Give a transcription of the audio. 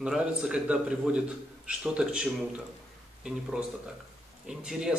Нравится, когда приводит что-то к чему-то. И не просто так. Интересно.